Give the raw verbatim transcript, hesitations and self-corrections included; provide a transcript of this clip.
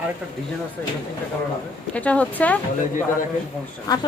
আরেকটা ডিজাইন আছে, এটা তিনটা কালার হবে। এটা হচ্ছে তাহলে যেটা দেখেন।